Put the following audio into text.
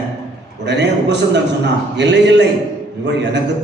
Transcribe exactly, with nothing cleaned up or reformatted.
உடனே உபசுந்தன் சொன்னான், இல்லை இல்லை, இவள் எனக்கு.